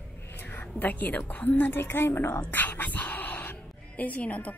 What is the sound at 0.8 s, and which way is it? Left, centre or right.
A woman's voice, left.